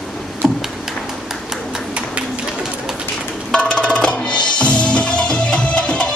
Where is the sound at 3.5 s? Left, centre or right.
Left.